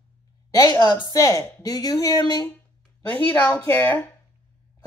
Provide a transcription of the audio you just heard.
They upset. Do you hear me? But he don't care.